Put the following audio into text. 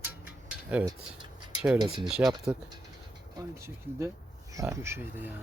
Evet. Çevresini şey yaptık. Aynı şekilde şu köşeyi de yani.